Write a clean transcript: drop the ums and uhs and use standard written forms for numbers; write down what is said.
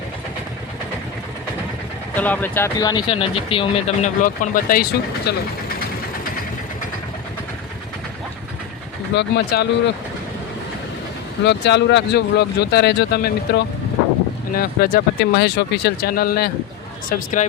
ચલો, આપણે ચા પીવાની છે. નજીકથી અમે તમને બ્લોગ પણ બતાવીશું. ચલો, બ્લોગ ચાલુ રાખજો, બ્લોગ જોતા રહેજો તમે મિત્રો. અને પ્રજાપતિ મહેશ ઓફિશિયલ ચેનલને સબસ્ક્રાઈબ.